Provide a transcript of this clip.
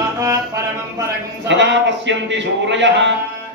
పరమం పరగం సదా పశ్యంతి సూరయః.